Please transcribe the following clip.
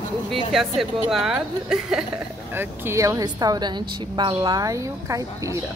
O bife acebolado. Aqui é o restaurante Balaio Caipira.